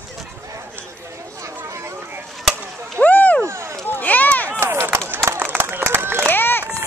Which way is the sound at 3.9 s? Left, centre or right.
Left.